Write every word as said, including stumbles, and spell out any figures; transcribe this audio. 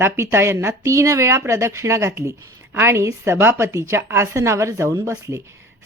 पिता यांना तीन वेळा प्रदक्षिणा घातली आणि सभापतीच्या आसनावर जाऊन बसले.